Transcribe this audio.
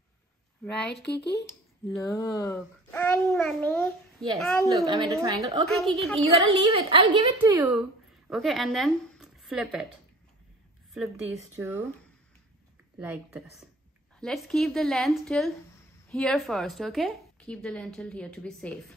Right, Kiki? Look. And mommy. Yes, look, I made a triangle. Okay, Kiki, you got to leave it. I'll give it to you. Okay, and then flip it. Flip these two like this. Let's keep the length till here first, okay? Keep the length till here to be safe.